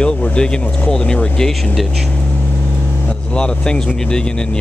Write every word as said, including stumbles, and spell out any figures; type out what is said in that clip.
We're digging what's called an irrigation ditch. Now, there's a lot of things when you're digging in the